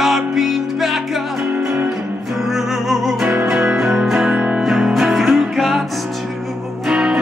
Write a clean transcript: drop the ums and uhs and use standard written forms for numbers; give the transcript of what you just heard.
Are beamed back up through God's two.